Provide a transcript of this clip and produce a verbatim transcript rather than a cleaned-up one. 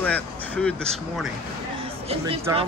That food this morning. McDonald's.